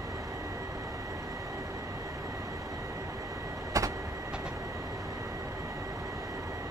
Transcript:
(no speech)